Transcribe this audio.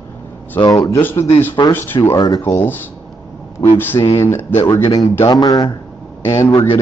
So just with these first two articles, we've seen that we're getting dumber and we're getting